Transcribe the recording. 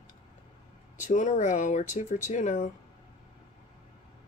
Two in a row. We're 2 for 2 now.